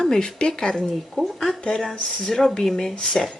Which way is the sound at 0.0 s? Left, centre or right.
Centre.